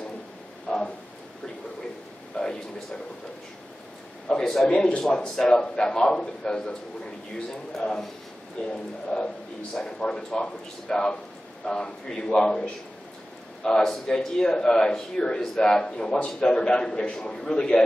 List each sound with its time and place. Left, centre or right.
0.7 s a sound: centre
2.3 s a sound: centre
4.3 s a man's voice: centre
4.6 s a man's voice: centre
8.7 s a man's voice: left
13.7 s a man's voice: centre